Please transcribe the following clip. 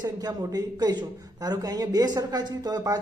સંખ્યા મોટી કહીશું. ધારો કે અહીંયા બે સરખા છે, તો હવે પાંચ.